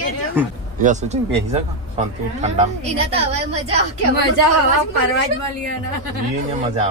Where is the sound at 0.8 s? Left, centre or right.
Right.